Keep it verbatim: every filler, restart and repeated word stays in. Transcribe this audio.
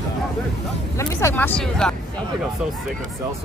Let me take my shoes off. I think I'm so sick of seltzer.